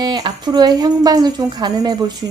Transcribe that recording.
앞으로의 향방을 좀 가늠해 볼 수.